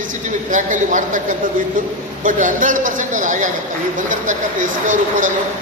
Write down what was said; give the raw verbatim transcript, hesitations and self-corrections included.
C T V ಟ್ರ್ಯಾಕಲ್ಲಿ ಮಾಡ್ತಕ್ಕಂಥದ್ದು ಇತ್ತು. But hundred percent ಅದು ಹಾಗೆ ಆಗುತ್ತೆ. ಈ ಬಂದಿರತಕ್ಕಂಥ ಎಸ್ ಪಿ ಅವರು ಕೂಡ.